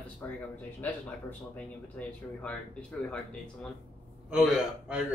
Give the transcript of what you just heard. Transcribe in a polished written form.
To spark a conversation. That's just my personal opinion, but today it's really hard. It's really hard to date someone. Oh yeah, I agree.